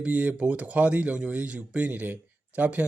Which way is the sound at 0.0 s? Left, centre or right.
Right.